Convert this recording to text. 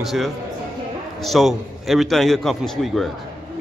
Here. So everything here come from Sweetgrass.